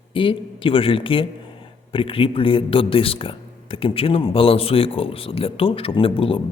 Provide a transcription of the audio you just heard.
І ті важільки прикріплює до диска. Таким чином балансує колесо для того, щоб не було.